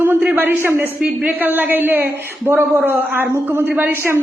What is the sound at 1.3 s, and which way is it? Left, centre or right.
A man's voice, right.